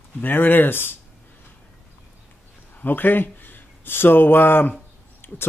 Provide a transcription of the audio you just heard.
There it is. Okay, so it's